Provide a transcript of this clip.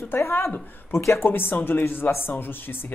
Está errado, porque a Comissão de Legislação, Justiça e